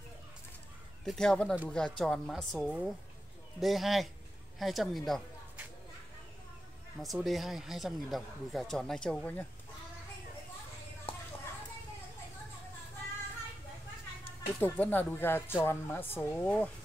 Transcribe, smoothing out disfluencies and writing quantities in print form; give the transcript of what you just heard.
Tiếp theo vẫn là đùi gà tròn mã số D2 200.000 đồng. Mã số D2 200.000 đồng, đùi gà tròn Lai Châu các bác nhé. Tiếp tục vẫn là đùi gà tròn mã số